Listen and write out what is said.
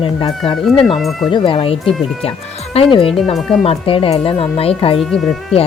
ഉണ്ടാക്കാറ്. ഇന്ന് നമുക്കൊരു വെറൈറ്റി പിടിക്കാം. അതിനുവേണ്ടി നമുക്ക് മത്തയുടെ ഇല നന്നായി കഴുകി വൃത്തിയാക്കി.